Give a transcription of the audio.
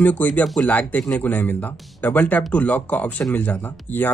में कोई भी आपको लैग देखने को नहीं मिलता। Double tap to lock का ऑप्शन मिल जाता। यहाँ।